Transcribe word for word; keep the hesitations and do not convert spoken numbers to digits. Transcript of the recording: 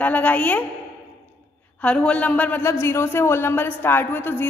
लगाइए। Her whole number मतलब zero से whole number start हुए तो जीरो।